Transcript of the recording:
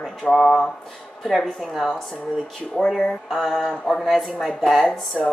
Drawer, put everything else in really cute order. Organizing my bed, so.